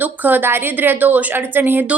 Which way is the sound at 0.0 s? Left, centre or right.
Right.